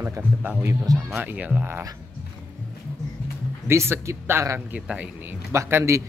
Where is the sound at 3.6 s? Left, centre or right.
Right.